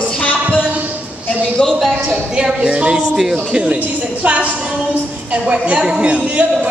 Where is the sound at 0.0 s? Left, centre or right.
Left.